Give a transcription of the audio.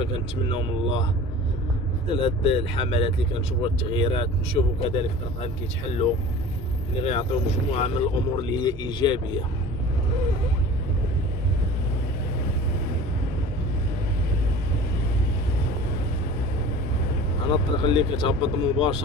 كنتمناو من الله في هاد الحملات اللي كنشوفوا التغييرات، نشوفوا كذلك الطرقان كيتحلوا اللي غيعطيو مجموعة من الأمور اللي هي إيجابية. أنا الطريق اللي كتهبط مباشرة.